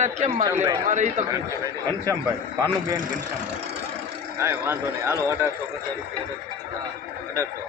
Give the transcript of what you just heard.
કેમ મારે લેવા? મારે એ તકલીફ છે. ઘનશ્યામભાઈ, ભાનુબેન ઘનશ્યામભાઈ. કાંઈ વાંધો નહીં, હાલો 1850 રૂપિયા, 1800.